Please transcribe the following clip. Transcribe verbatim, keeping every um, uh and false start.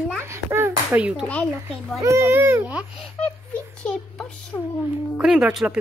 Aiuto. Sorello che vuole dormire e qui c'è persona. Con in braccio la.